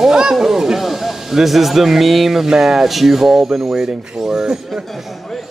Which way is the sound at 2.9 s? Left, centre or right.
Centre.